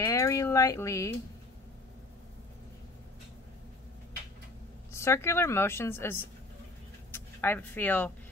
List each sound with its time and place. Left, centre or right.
0.0 s speech: centre
4.9 s a woman's voice: centre